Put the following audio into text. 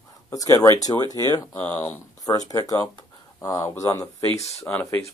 Let's get right to it here. First pickup was on a Facebook.